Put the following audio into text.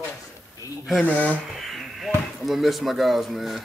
Hey, man, I'm gonna miss my guys, man.